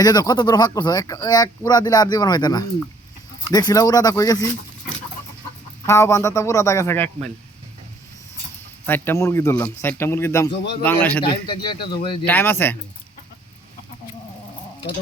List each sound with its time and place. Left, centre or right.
0.0 s speech: centre
5.8 s speech: centre
8.9 s speech: centre
11.2 s speech: centre